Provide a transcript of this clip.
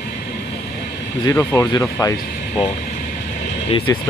04054 AC.